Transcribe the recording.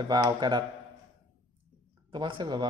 Vào cài đặt. Các bác sẽ vào.